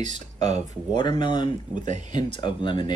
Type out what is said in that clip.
Taste of watermelon with a hint of lemonade.